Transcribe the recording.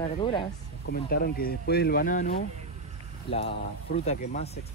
Verduras. Nos comentaron que después del banano, la fruta que más se